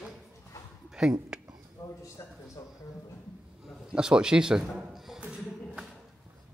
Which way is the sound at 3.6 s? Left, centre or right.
Centre.